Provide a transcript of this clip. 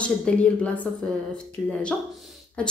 شاده ليا البلاصة في الثلاجة.